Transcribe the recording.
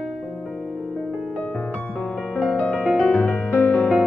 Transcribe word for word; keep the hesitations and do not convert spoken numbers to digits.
(no speech)